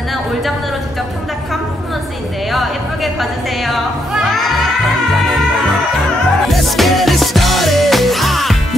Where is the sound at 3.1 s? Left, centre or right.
Centre.